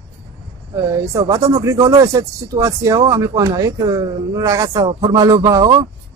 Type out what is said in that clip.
ისე ბატონო გრიგოლო, ესეთი სიტუაციაო, ამიყვანა იქ, ნუ რაღაცა ფორმალობაო.